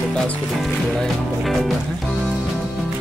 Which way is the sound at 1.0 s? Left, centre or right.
Centre.